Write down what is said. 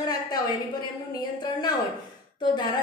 રાખતા હોય, એની પર એમનું નિયંત્રણ ના હોય, તો ધારા.